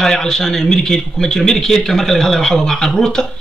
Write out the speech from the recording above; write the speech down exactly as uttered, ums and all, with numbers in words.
Calashaan Medicaidka kuma jiro. Medicaidka marka laga hadlayo waxa waa carruurta.